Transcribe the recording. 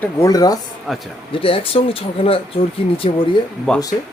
একটা গোল্ড রাস, আচ্ছা, যেটা একসঙ্গে ছখানা চরকি নিচে বড়িয়ে বসে।